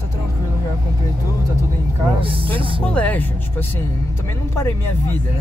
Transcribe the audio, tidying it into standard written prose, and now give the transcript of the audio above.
Tá tranquilo, já comprei tudo, tá tudo em casa. Nossa. Tô indo pro colégio, tipo assim, também não parei minha vida, né?